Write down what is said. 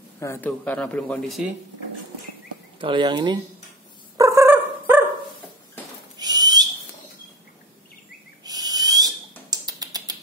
Nah, tuh karena belum kondisi. Kalau yang ini.